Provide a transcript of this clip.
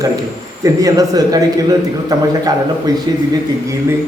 केलं. त्यांनी यांना सहकार्य केलं, तिकडं तमाशा काढायला पैसे दिले, ते गेले.